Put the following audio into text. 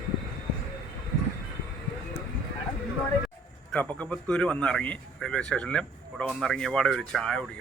കപ്പക്കപ്പത്തൂർ വന്നിറങ്ങി റെയിൽവേ സ്റ്റേഷനിൽ. ഇവിടെ വന്നിറങ്ങിയ പാടെ ഒരു ചായ കുടിക്കും.